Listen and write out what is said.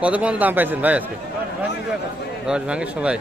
কত পর্যন্ত দাম পাইছেন ভাই আজকে? 10 ভাঙে সবাই।